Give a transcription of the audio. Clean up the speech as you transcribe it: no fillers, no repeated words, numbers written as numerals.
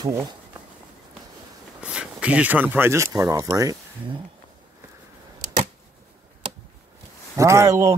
Tool. He's just trying to pry this part off, right? Yeah. All right, little